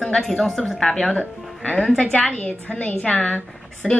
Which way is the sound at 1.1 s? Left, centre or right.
Left.